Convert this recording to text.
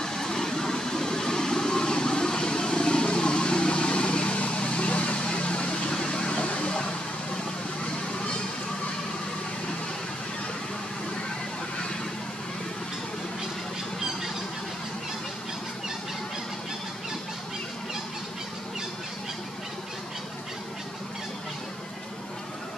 (no speech)